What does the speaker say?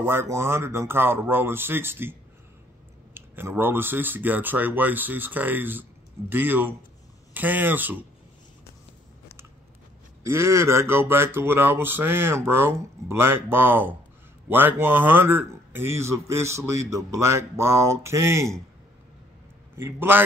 Wack 100 done called the Rolling 60. And the Rolling 60 got Treyway 6K's deal canceled. Yeah, that go back to what I was saying, bro. Blackball. Wack 100, he's officially the Blackball King. He black.